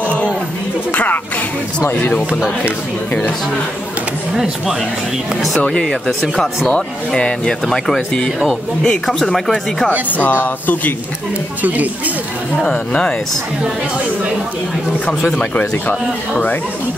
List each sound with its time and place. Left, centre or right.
0.9 s music: left
5.7 s speech: centre
7.2 s speech: centre
7.6 s speech: centre
10.0 s speech: left
11.6 s speech: right
12.6 s speech: centre
15.9 s speech: left